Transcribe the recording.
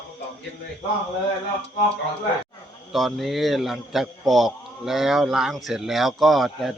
ล่องเลยล่องล่องก่อนด้วย ตอนนี้หลังจากปอกแล้วล้างเสร็จแล้วก็จะ